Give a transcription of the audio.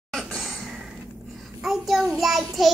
I don't like.